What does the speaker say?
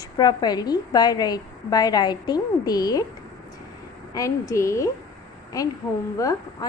Properly by writing date and day and homework.